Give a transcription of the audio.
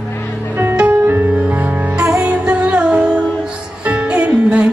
Eindeloos in mijn.